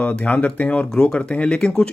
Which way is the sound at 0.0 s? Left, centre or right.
Left.